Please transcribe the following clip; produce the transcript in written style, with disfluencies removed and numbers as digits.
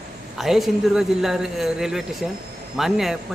आहे सिंधुदुर्ग जिल्हा railway station मान्य आहे, पण.